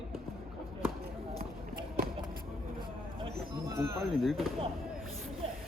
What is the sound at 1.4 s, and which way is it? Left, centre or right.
Run, right.